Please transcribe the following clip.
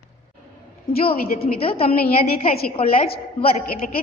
જો વિદ્યાર્થી મિત્રો, તમને અહીંયા દેખાય છે કોલાજ વર્ક, એટલે કે.